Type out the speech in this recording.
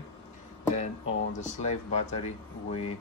And on the slave battery we